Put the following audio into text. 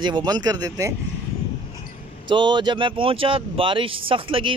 वो बंद कर देते हैं। तो जब मैं पहुंचा बारिश सख्त लगी।